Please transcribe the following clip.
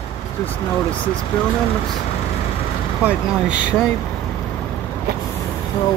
Just notice this building looks quite nice shape. So